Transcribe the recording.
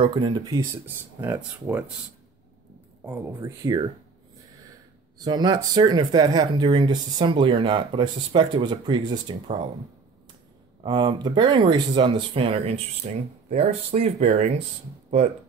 Broken into pieces. That's what's all over here. So I'm not certain if that happened during disassembly or not, but I suspect it was a pre-existing problem. The bearing races on this fan are interesting. They are sleeve bearings, but